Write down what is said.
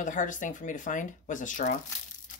The hardest thing for me to find was a straw.